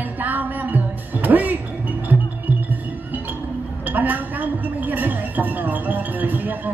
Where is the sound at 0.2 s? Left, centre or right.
Right.